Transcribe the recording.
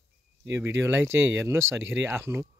यो भिडियोलाई चाहिँ हेर्नुहोस्, अनिखेरि आफ्नो।